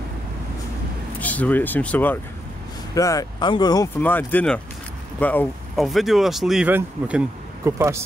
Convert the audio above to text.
Just the way it seems to work. Right, I'm going home for my dinner, but I'll video us leaving. We can go past.